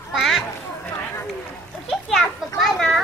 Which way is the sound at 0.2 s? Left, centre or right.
Centre.